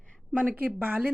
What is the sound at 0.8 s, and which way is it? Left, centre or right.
Speech, right.